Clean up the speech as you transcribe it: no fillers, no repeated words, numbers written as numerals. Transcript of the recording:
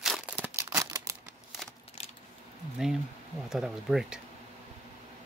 Name. Oh, I thought that was bricked.